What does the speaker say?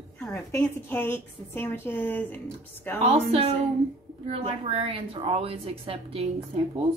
I don't know, fancy cakes and sandwiches and scones. Also, your librarians are always accepting samples.